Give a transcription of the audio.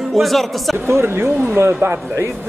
وزارة الصحة. دكتور، اليوم بعد العيد.